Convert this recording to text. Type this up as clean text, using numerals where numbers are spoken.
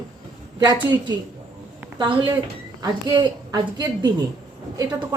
Gratuity. তাহলে আজকের দিনে এটা তো।